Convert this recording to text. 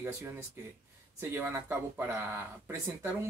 Investigaciones que se llevan a cabo para presentar un